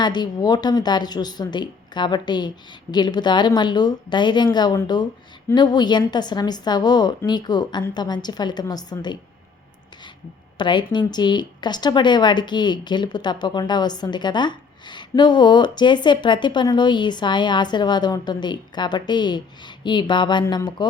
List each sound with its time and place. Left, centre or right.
0.0 s a woman's voice: centre
10.6 s a woman's voice: centre